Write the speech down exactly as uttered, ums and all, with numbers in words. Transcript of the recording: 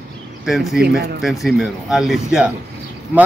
Πενθήμε, πενθήμερο. Αλήθεια.